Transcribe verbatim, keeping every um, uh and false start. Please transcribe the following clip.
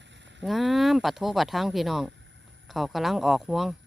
งามปะโทปะทังพี่น้อง เขากำลังออกห่วง